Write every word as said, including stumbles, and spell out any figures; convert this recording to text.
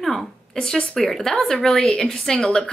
No, it's just weird. But that was a really interesting lip